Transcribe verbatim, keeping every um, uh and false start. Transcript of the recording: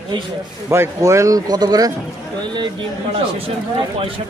ভাই, কোয়েল কত করে? তাহলে ডিম পাড়া শেষের গুলো পঁয়ষট্টি।